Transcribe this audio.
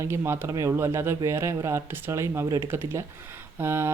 മാത്രമേ ഉള്ളൂ. അല്ലാതെ വേറെ ഒരു ആർട്ടിസ്റ്റുകളെയും അവരെടുക്കത്തില്ല.